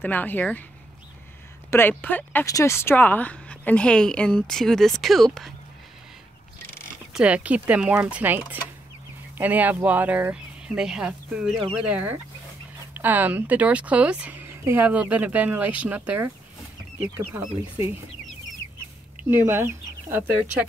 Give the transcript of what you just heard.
Them out here. But I put extra straw and hay into this coop to keep them warm tonight. And they have water and they have food over there. The door's closed. They have a little bit of ventilation up there. You could probably see Numa up there checking.